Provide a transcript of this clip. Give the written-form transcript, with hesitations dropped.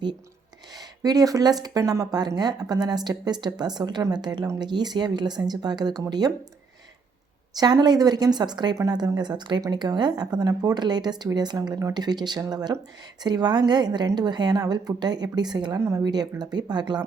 Video ஃபுல்லாக skip பண்ணாமல் பாருங்கள். அப்போ தான் நான் ஸ்டெப் பை ஸ்டெப்பாக சொல்கிற மெத்தடில் உங்களுக்கு ஈஸியாக வீட்டில் செஞ்சு பார்க்கறதுக்கு முடியும். சேனலை இது வரைக்கும் சப்ஸ்கிரைப் பண்ணாதவங்க சப்ஸ்கிரைப் பண்ணிக்கோங்க. அப்போ தான் நான் போடுற லேட்டஸ்ட் வீடியோஸில் உங்களுக்கு நோட்டிஃபிகேஷனில் வரும். சரி வாங்க, இந்த ரெண்டு வகையான அவல் புட்டை எப்படி செய்யலாம்னு நம்ம வீடியோக்குள்ளே போய் பார்க்கலாம்.